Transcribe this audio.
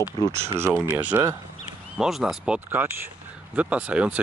Oprócz żołnierzy można spotkać wypasające